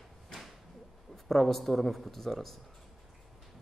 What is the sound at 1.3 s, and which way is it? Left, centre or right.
A man's voice, centre.